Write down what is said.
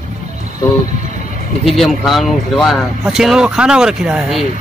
तो इसीलिए हम खाना खिलवाए हैं। अच्छा, इन लोगों को खाना वगैरह खिलाया है। जी।